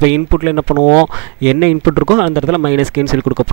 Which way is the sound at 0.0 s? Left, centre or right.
Centre.